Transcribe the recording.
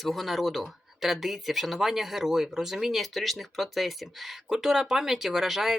Свого народу, традиції, вшанування героїв, розуміння історичних процесів. Культура пам'яті виражає.